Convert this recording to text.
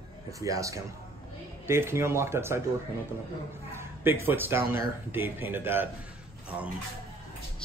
If we ask him. Dave, can you unlock that side door and open it? Bigfoot's down there. Dave painted that.